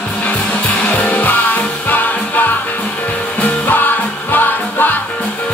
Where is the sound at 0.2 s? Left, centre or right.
Left.